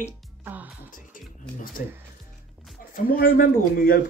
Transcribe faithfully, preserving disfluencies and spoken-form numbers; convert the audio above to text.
Oh. Nothing. From what I remember when we opened.